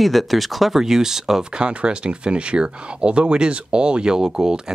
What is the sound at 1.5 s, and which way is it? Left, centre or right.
Speech, right.